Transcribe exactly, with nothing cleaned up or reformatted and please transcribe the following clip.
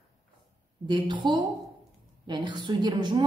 Des trous، يعني خصو يدير مجموعة.